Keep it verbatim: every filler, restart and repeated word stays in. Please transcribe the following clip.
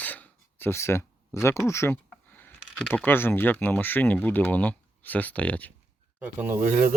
Це все закручуємо і покажемо, як на машині буде воно все стояти. Так воно виглядає.